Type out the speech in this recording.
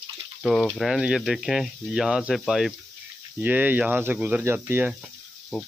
तो फ्रेंड ये देखें, यहाँ से पाइप ये यहाँ से गुज़र जाती है।